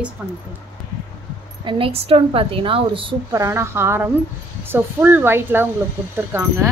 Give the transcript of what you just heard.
பண்ணிக்கலாம். And next one பார்த்தீங்கன்னா ஒரு சூப்பரான ஹாரம். ஸோ ஃபுல் ஒயிட்டில் உங்களுக்கு கொடுத்துருக்காங்க.